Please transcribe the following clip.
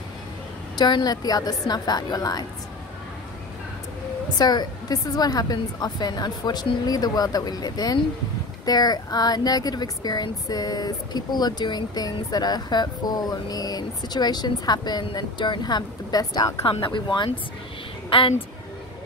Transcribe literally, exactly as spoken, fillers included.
Don't let the others snuff out your light. So this is what happens often. Unfortunately, the world that we live in, there are negative experiences, people are doing things that are hurtful or mean, situations happen that don't have the best outcome that we want. And